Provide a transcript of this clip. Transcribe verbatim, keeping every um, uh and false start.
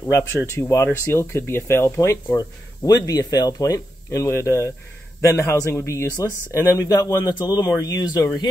Rupture to water seal could be a fail point, or would be a fail point, and would uh, then the housing would be useless. And then we've got one that's a little more used over here.